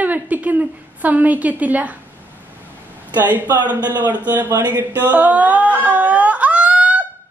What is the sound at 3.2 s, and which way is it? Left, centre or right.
A man's voice, right.